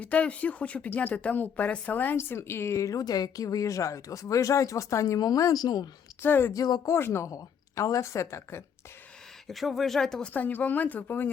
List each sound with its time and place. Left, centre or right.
0.0 s a woman's voice: left
2.1 s speech: left
6.2 s a woman's voice: left
6.5 s speech: left
6.9 s speech: left
7.3 s speech: left
9.5 s speech: centre
10.3 s a woman's voice: left